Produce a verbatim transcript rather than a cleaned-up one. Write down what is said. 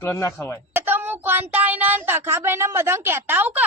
એકલો ના ખવાય. એ તો હું કોનતા આઈને તખાભાઈ ને બધાને કહેતા આવું કે.